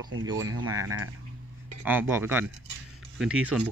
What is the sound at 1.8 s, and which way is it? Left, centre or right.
Speech, centre.